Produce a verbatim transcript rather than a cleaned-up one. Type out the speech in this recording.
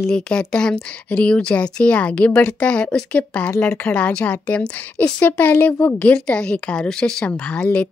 लिए कहता है। रियू जैसे ही आगे बढ़ता है उसके पैर लड़खड़ा जाते हैं। इससे पहले वो गिरता हिकारू उसे संभाल लेता।